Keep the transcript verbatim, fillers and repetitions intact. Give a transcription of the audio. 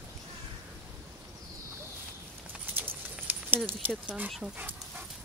Wenn ihr dich jetzt anschaut.